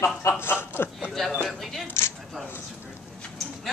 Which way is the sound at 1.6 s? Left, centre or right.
Centre.